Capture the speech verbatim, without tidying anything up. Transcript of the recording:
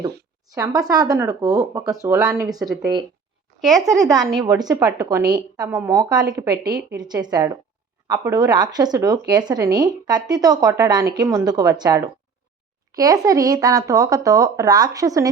శంభసాధనుడుకు ఒక శూలాన్ని విసిరితే కేసరి దాన్ని ఒడిసి పట్టుకొని తమ మోకాలికి పెట్టి విరిచేశాడు. అప్పుడు రాక్షసుడు కేసరిని కత్తితో కొట్టడానికి ముందుకు వచ్చాడు. కేసరి తన తోకతో రాక్షసుని.